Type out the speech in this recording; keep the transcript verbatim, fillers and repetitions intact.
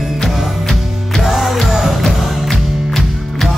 La la la.